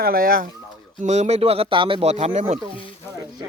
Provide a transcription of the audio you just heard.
อะไรอะ มือไม่ด้วนก็ตามไม่บอดทำได้หมด ตรงเท่าไหร่